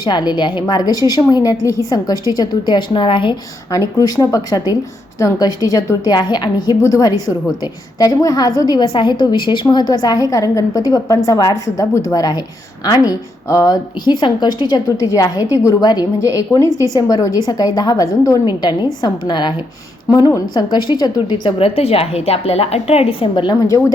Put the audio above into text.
आलेली आहे. मार्गशीर्ष महिन्यातली ही संकष्टी चतुर्थी असणार आहे आणि कृष्ण पक्षातील संकष्टी चतुर्थी आहे आणि ही बुधवारी सुरू होते. त्याच्यामुळे हा जो दिवस आहे तो विशेष महत्त्वाचा आहे, कारण गणपती बाप्पांचा वारसुद्धा बुधवार आहे. आणि ही संकष्टी चतुर्थी जी आहे ती गुरुवारी म्हणजे 19 डिसेंबर रोजी सकाळी 10 वाजून 2 मिनिटांनी संपणार आहे. म्हणून संकष्टी चतुर्थीचं व्रत जे आहे ते आपल्याला 18 डिसेंबरला म्हणजे उद्या.